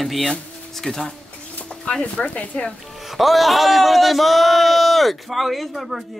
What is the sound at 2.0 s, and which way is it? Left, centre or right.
Speech, left.